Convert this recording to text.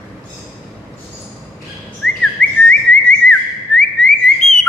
(no speech)